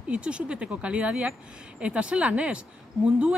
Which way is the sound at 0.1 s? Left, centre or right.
Centre.